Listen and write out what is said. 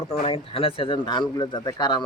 বর্তমানে ধানের সিজন, ধানগুলো যাতে কারা।